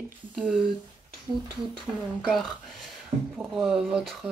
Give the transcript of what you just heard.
De tout, tout, tout mon cœur pour votre.